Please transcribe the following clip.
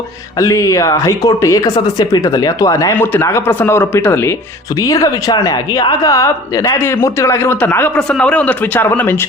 ಅಲ್ಲಿ ಹೈಕೋರ್ಟ್ ಏಕಸದಸ್ಯ ಪೀಠದಲ್ಲಿ ಅಥವಾ ನ್ಯಾಯಮೂರ್ತಿ ನಾಗಪ್ರಸನ್ನ ಅವರ ಪೀಠದಲ್ಲಿ ಸುದೀರ್ಘ ವಿಚಾರಣೆ ಆಗಿ, ಆಗ ನ್ಯಾಯಮೂರ್ತಿಗಳಾಗಿರುವಂಥ ನಾಗಪ್ರಸನ್ನ ಅವರೇ ಒಂದಷ್ಟು ವಿಚಾರವನ್ನು ಮೆನ್ಷನ್.